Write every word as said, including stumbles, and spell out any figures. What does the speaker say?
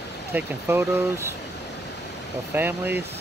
Taking photos of families.